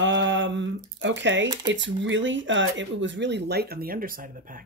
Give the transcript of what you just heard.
Okay, it's really, it was really light on the underside of the package.